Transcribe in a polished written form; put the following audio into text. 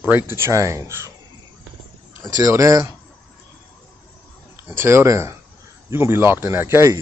Break the chains. Until then, you're going to be locked in that cage.